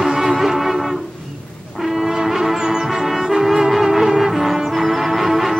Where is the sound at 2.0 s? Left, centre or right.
Centre.